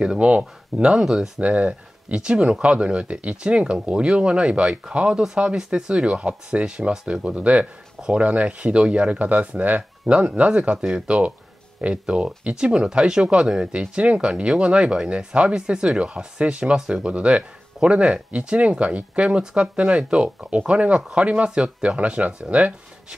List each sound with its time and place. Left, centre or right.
0.0 s speech: centre
1.4 s speech: right
21.5 s speech: centre
21.8 s speech: right